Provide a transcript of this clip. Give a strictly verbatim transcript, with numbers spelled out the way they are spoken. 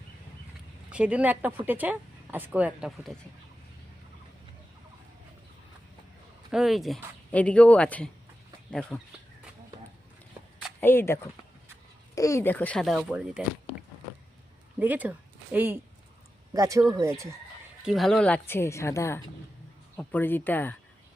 সেদিনও একটা ফুটেছে, আজকেও একটা ফুটেছে। ওই যে এদিকেও আছে, দেখো, এই দেখো, এই দেখো সাদা অপরাজিতা, দেখেছো? এই গাছেও হয়েছে, কি ভালো লাগছে সাদা অপরাজিতা।